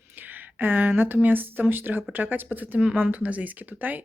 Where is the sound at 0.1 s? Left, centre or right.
Right.